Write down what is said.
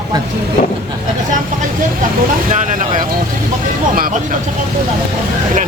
Taga saan pa kayo, sir? Cardona? Na kayo? Oh, sige, batiin mo. Umabot na. Maliban sa Cardona, no problem. Ilan?